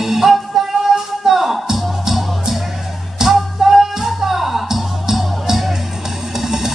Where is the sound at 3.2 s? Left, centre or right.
Centre.